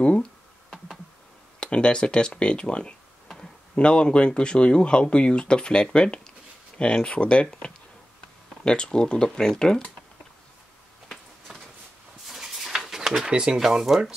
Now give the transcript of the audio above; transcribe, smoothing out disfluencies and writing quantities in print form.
2, and that's the test page 1. Now I'm going to show you how to use the flatbed, and for that let's go to the printer. So facing downwards.